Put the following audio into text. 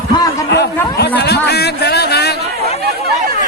ข้างกันดึงครับ เอาสารคางสารคาง